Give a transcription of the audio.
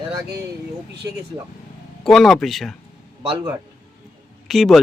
এর আগে অফিসে গেছিলাম। কোন অফিসে? বালুঘাট। কি বল?